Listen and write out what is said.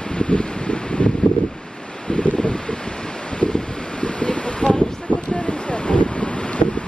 И какво ще се катерим сега?